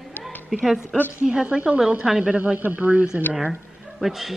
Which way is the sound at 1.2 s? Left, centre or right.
Right.